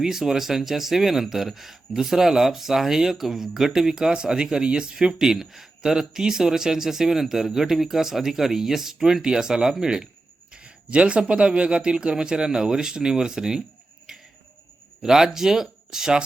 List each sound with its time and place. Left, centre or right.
0.0 s speech: centre
10.5 s speech: right
14.1 s a sound: centre
15.0 s speech: centre